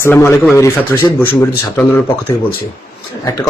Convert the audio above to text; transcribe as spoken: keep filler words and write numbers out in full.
আসসালামু আলাইকুম, আমি রিফাত রশিদ, বৈষম্য বিরোধী ছাত্র আন্দোলনের পক্ষ থেকে বলছি। একটা।